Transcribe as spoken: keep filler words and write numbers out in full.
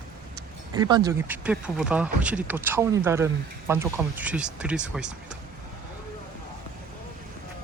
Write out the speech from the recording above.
일반적인 피피에프보다 확실히 또 차원이 다른 만족감을 주실, 드릴 수가 있습니다.